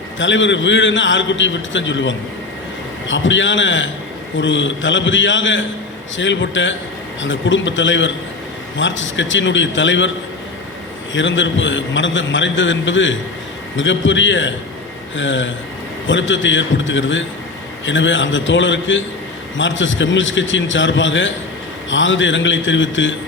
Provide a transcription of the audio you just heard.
தலைவர் வீடுன்னா ஆறுக்குட்டியை விட்டு தான் சொல்லுவாங்க. அப்படியான ஒரு தளபதியாக செயல்பட்ட அந்த குடும்ப தலைவர், மார்க்சிஸ்ட் கட்சியினுடைய தலைவர் மறைந்தது என்பது மிகப்பெரிய வருத்தத்தை ஏற்படுத்துகிறது. எனவே அந்த தோழருக்கு மார்க்சிஸ்ட் கம்யூனிஸ்ட் கட்சியின் சார்பாக ஆழ்ந்த இரங்கலை தெரிவித்து.